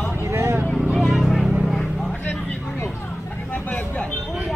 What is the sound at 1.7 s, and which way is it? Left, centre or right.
Vehicle, centre.